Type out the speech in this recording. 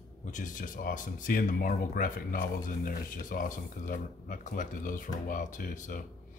which is just awesome. Seeing the Marvel graphic novels in there is just awesome because I collected those for a while too. So.